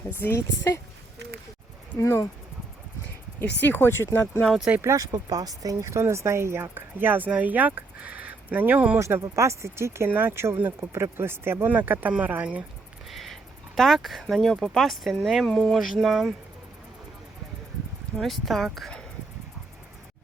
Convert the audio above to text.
Звідси. Ну, і всі хочуть на оцей пляж попасти, і ніхто не знає як. Я знаю як. На нього можна попасти тільки на човнику приплисти або на катамарані. Так, на нього попасти не можна. Ось так.